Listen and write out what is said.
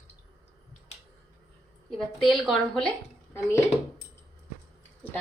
এবার তেল গরম হলে আমি।